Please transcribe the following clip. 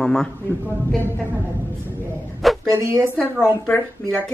Mamá. Estoy contenta con la truza de allá. Pedí este romper, mira qué